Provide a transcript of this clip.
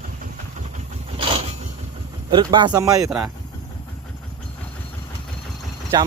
រឹតបាសម័យត្រា។